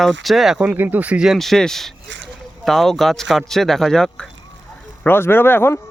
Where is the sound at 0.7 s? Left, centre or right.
Right.